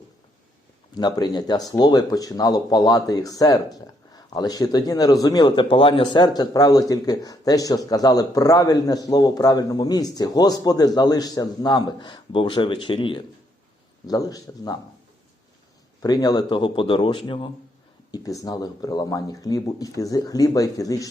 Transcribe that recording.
На прийняття слова і починало палати їх серце. Але ще тоді не розуміли те палання серця, правило тільки те, що сказали правильне слово в правильному місці. Господи, залишся з нами, бо вже вечеріє. Залишся з нами. Прийняли того подорожнього і пізнали в переламанні хліба і фізичного.